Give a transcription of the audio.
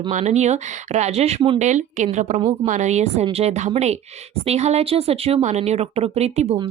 माननीय राजेश मुंडेल, केंद्रप्रमुख माननीय संजय धामणे, स्नेहालयाचे सचिव माननीय डॉक्टर प्रीती.